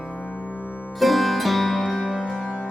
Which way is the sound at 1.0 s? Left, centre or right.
Centre.